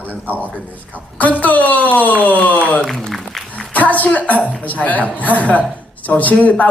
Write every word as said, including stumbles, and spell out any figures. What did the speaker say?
เรื่อง Out of the Nest ครับ คุณตูน ข้าชื่อ ไม่ใช่ครับ ผมชื่อต้า